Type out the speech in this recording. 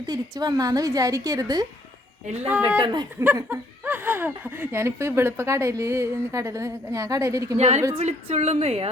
തിരിച്ചു വന്നാന്ന് വിചാരിക്കരുത്. എല്ലാം പെട്ടെന്ന്. ഞാനിപ്പോ ഇവളിപ്പോ കടയിൽ ഞാൻ കടയിലിരിക്കുമ്പോൾ ഞാനിപ്പോ വിളിച്ചുള്ളൂന്നേ.